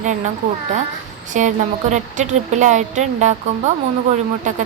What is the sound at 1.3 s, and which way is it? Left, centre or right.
Speech, right.